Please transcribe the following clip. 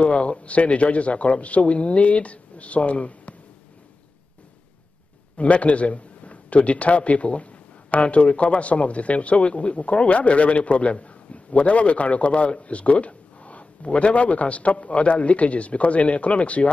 Are saying the judges are corrupt. So we need some mechanism to deter people and to recover some of the things. So we have a revenue problem. Whatever we can recover is good. Whatever we can stop other leakages, because in economics you